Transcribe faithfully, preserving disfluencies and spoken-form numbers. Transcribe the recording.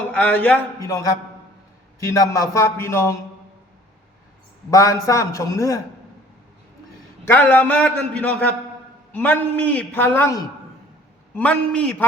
อายะพี่น้องครับ ที่นำมาฝากพี่น้อง บานซ้ำชมเนื้อ การละหมาดนั้นพี่น้องครับ มันมีพลัง มันมีพ